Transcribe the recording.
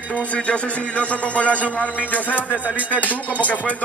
Tú, si yo soy sigiloso como la Army, yo sé dónde saliste tú, como que fue el